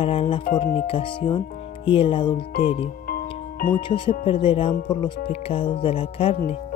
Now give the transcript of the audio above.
Harán la fornicación y el adulterio. Muchos se perderán por los pecados de la carne.